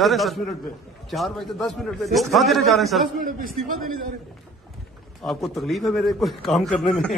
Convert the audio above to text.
10 minute पे, 4 बजे 10 minute पे इस्तीफा देने जा रहे हैं सर। 10 मिनट पे इस्तीफा देने जा रहे हैं। आपको तकलीफ है मेरे कोई काम करने में?